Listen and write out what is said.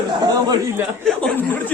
പോകാൻ വഴിയില്ല. ഒന്നും കൂടി.